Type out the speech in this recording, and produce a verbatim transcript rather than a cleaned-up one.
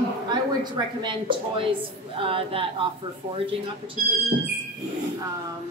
I would recommend toys uh, that offer foraging opportunities. Um,